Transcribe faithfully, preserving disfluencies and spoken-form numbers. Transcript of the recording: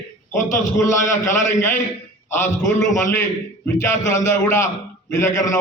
కొత్త స్కూల్ లాగా కలరింగ్ అయి ఆ స్కూళ్ళు మళ్ళీ విద్యార్థులందరూ కూడా మీ దగ్గర ఉన్న.